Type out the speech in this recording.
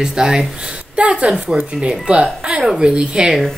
Just died. That's unfortunate, but I don't really care.